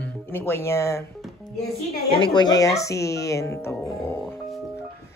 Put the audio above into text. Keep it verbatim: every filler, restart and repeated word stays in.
Ini kuenya. Ini kuenya Yasin tuh.